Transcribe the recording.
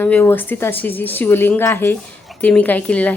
व्यवस्थित अशी जी शिवलिंग आहे ते मी काय केलेलं आहे.